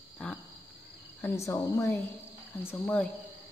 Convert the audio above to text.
Đó. Hình số 10, hình số 10.